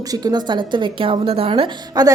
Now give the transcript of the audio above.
സൂക്ഷിക്കുന്ന സ്ഥലത്ത് വെക്കാവുന്നതാണ്.